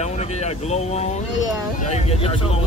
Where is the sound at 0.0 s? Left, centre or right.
Centre.